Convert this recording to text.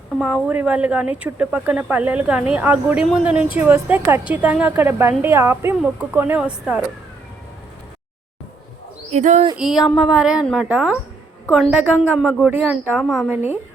మా ఊరి వాళ్ళు కానీ చుట్టుపక్కల పల్లెలు కానీ ఆ గుడి ముందు నుంచి వస్తే ఖచ్చితంగా అక్కడ బండి ఆపి మొక్కుకొనే వస్తారు. ఇదో ఈ అమ్మవారే అన్నమాట, కొండగంగమ్మ గుడి అంటాం ఆమెని.